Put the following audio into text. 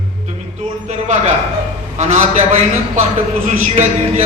तुम्ही तोंड तर बघा. आणि आत्याबाईनं पहाटेपासून शिव्या दिली.